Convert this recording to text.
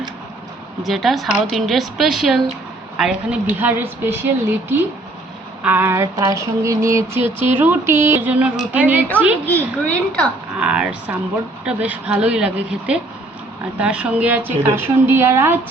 যেটা সাউথ ইন্ডিয়ার স্পেশাল। আর এখানে বিহারের স্পেশাল লিটি, আর তার সঙ্গে নিয়েছি হচ্ছে রুটি, এর জন্য রুটি নিয়েছি। গ্রিনটা। আর সাম্বরটা বেশ ভালোই লাগে খেতে। আর তার সঙ্গে আছে কাসন্দি আর।